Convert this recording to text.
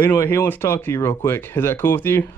Anyway, he wants to talk to you real quick. Is that cool with you?